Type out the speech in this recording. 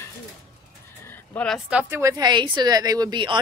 But I stuffed it with hay so that they would be